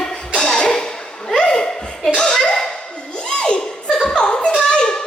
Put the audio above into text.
อย่าเลยเฮ้ยอย่าเข้ามาอีสกปรกจริงเลย